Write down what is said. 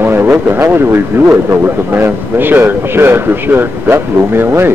When I wrote that, how would a reviewer know it's a man's name? Sure. That blew me away.